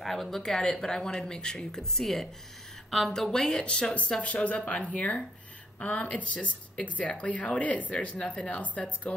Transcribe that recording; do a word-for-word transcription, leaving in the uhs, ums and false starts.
I would look at it, but I wanted to make sure you could see it. Um, the way it shows stuff shows up on here, um, it's just exactly how it is. There's nothing else that's going.